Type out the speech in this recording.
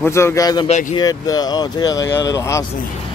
What's up, guys? I'm back here at the, oh, check out, I got a little house.